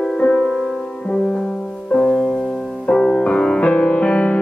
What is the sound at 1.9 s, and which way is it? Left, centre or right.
Music, left.